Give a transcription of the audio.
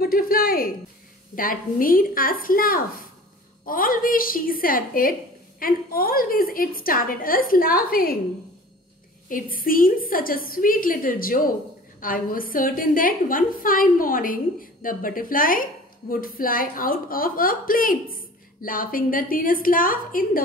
Butterfly that made us laugh. Always she said it, and always it started us laughing. It seemed such a sweet little joke. I was certain that one fine morning the butterfly would fly out of our plates, laughing the tiniest laugh in the